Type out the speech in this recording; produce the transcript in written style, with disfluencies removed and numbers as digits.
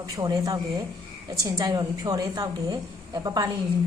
ဖျော်လဲသောက်တယ်အချဉ်ကြိုက်တော့လေဖျော်လဲသောက်တယ်ပပလေးလေး။